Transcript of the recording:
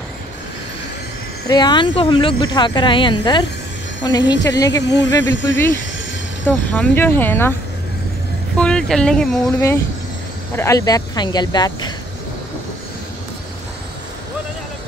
Ryan को हम लोग बिठा कर आए अंदर, वो नहीं चलने के मूड में बिल्कुल भी, तो हम जो है ना फुल चलने के मूड में। और अलबैक खाएंगे, अलबैक।